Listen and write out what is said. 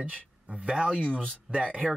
Values that hair.